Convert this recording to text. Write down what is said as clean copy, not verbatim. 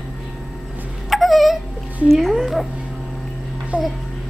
Yeah.